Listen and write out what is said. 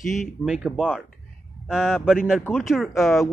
He make a bark. But in our culture,